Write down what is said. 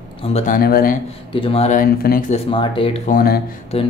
हम बताने वाले हैं कि जो हमारा Infinix smart 8 phone है तो।